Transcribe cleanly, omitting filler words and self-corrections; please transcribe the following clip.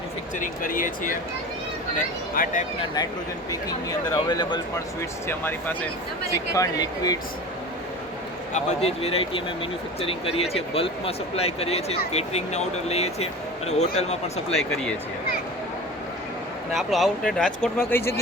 Manufacturing કરીએ છીએ અને આ ટાઈપના નાઇટ્રોજન પેકિંગની અંદર અવેલેબલ પણ સ્વીટ્સ છે અમારી પાસે. શ્રીખંડ, લિક્વિડ્સ, આ બધી જ વેરાયટી અમે મેન્યુફેક્ચરિંગ કરીએ છીએ, બલ્કમાં સપ્લાય કરીએ છીએ, કેટરિંગના ઓર્ડર લઈએ છીએ અને હોટલમાં પણ સપ્લાય કરીએ છીએ. અને આપણો આઉટલેટ રાજકોટમાં કઈ જગ્યાએ?